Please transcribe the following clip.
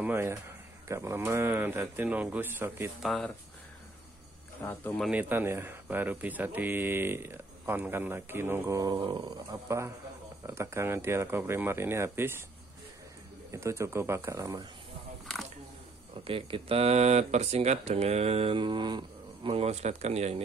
Lama ya, agak lama, jadi nunggu sekitar 1 menitan ya baru bisa di on kan lagi. Nunggu apa tegangan di elko primer ini habis, itu cukup agak lama. Oke, kita persingkat dengan mengonsletkan ya ini.